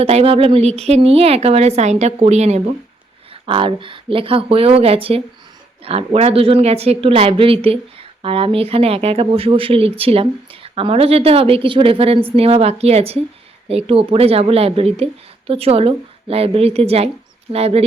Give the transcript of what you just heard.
তাই ভাবলাম লিখে নিয়ে একেবারে সাইনটা করিয়ে নেব। আর লেখা হয়েও গেছে। আর ওরা দুজন গেছে একটু লাইব্রেরিতে, আর আমি এখানে একা একা বসে বসে লিখছিলাম। আমারও যেতে হবে, কিছু রেফারেন্স নেওয়া বাকি আছে, তাই একটু ওপরে যাব লাইব্রেরিতে। তো চলো লাইব্রেরিতে যাই। লাইব্রেরি।